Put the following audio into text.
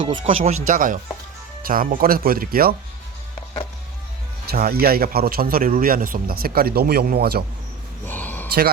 수컷이 훨씬 작아요. 자, 한번 꺼내서 보여드릴게요. 자, 이 아이가 바로 전설의 루리아누스입니다. 색깔이 너무 영롱하죠. 제가